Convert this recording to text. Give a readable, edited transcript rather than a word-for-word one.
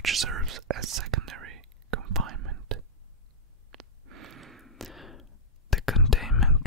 Which serves as secondary confinement. The containment.